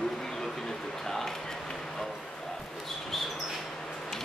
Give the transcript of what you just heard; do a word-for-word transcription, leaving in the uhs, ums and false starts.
Ruby looking at the top, and oh God, it's just.